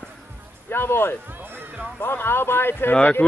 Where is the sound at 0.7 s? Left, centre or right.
Left.